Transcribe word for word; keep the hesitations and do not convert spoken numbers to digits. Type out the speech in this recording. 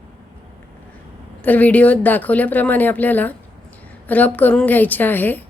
तर व्हिडिओत दाखवल्याप्रमाणे आपल्याला रब करून घ्यायचे आहे.